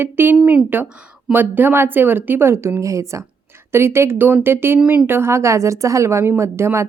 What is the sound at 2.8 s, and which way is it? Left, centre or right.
Speech, right.